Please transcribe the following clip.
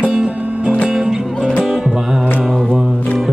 What a wonderful.